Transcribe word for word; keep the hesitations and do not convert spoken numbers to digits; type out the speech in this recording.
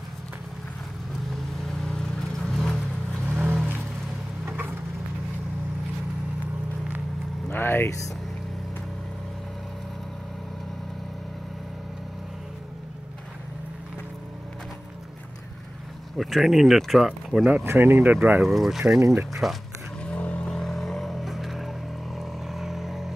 Nice. We're training the truck. We're not training the driver. We're training the truck.